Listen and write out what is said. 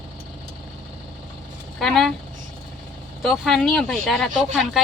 કાના, તોફાન નહીં ભાઈ, તારા તોફાન.